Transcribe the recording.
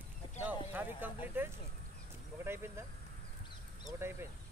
Now, have you completed? ఒకటి అయిపోయిందా? ఒకటి అయిపోయింది.